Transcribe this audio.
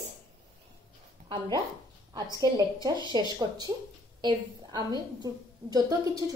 আমরা আজকের লেকচার শেষ করছি। আমি যত কিছু।